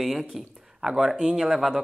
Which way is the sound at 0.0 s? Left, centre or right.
Centre.